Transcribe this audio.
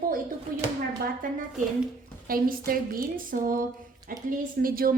Po, ito po yung harbata natin kay Mr. Bean. So, at least medyo